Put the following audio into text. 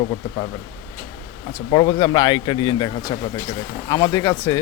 করতে পারবেন। আচ্ছা, পরবর্তীতে আমরা আরেকটা ডিজাইন দেখাচ্ছি আপনাদেরকে। দেখেন, আমাদের কাছে